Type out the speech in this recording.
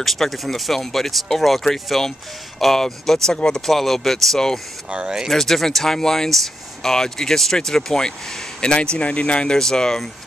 Expecting from the film, but it's overall a great film. Let's talk about the plot a little bit. So, All right. There's different timelines. It gets straight to the point. In 1999, there's a